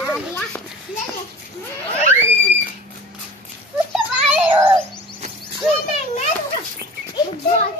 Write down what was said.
ले ले।